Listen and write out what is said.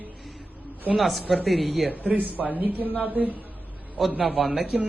У нас в квартирі є три спальні кімнати, одна ванна кімната.